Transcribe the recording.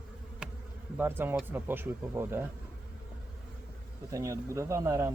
Bardzo mocno poszły po wodę. Tutaj nieodbudowana ramka.